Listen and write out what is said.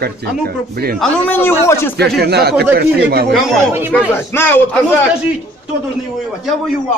Блін. А ну мені в очі скажіть за Тишина, тепер козаків, які знімали. воювали. Кому сказать? На, вот А ну казак. скажіть, хто должен воювати? Я воював.